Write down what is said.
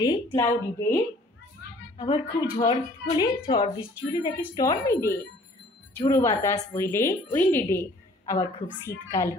Cloudy day. আবার খুব ঝড় হলে, ঝড় বৃষ্টি হলে তাকে স্টর্মি ডে। ঝোড়ো বাতাস বইলে উইন্ডি ডে। আবার খুব শীতকাল।